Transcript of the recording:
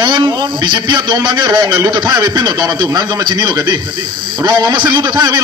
Non BJP atum abangke rong lut athai avepinlo don atum, nangtum chinilo ke di. Rong amatsi lut athai avelo.